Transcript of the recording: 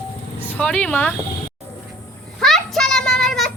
Sorry মা। হাট শালা মামার।